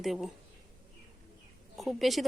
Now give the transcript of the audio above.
দেব। খুব বেশি।